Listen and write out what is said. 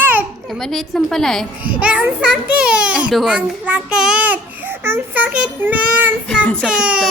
Eh, maliit lang pala eh. Eh, ang sakit! Eh, duwag. Ang sakit! Ang sakit, man! Ang sakit!